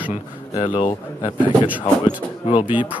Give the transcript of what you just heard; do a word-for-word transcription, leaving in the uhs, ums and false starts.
A little uh, package how it will be.